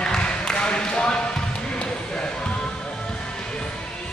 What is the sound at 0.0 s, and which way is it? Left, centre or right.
Basketball bounce, left.